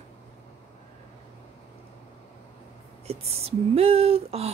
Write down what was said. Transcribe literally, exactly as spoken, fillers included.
It's smooth. Oh.